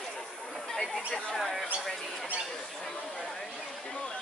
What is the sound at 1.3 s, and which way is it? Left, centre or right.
Speech, centre.